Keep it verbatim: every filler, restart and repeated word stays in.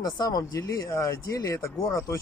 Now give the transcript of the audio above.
На самом деле, деле это город очень